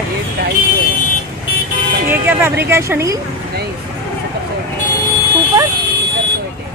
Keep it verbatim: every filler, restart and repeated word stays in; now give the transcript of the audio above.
ये ढाई सौ है। ये क्या फैब्रिक है? शनील? नहीं, super super super.